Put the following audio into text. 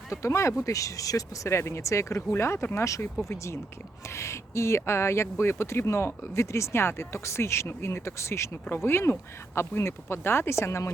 Тобто має бути щось посередині, це як регулятор нашої поведінки. І якби потрібно відрізняти токсичну і нетоксичну провину, аби не попадатися на